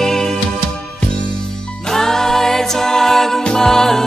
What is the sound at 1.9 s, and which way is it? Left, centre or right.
Music, centre.